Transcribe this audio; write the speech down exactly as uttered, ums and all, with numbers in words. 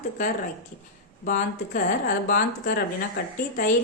கர் ரக்கி, பாந்த் கர், அது பாந்த் கர் அப்படின்னா கட்டி, தைரிய.